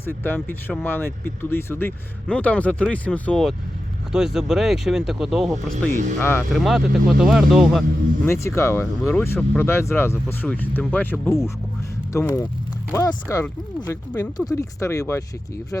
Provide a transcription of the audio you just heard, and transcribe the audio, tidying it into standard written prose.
Там підшаманить, під туди-сюди. Ну там за 3700 хтось забере, якщо він тако довго простоїть. А тримати такий товар довго не цікаво. Беруть, щоб продати зразу, пошвидше, тим паче бушку. Тому вас скажуть: ну, вже, блін, тут рік старий, бач, який, вже.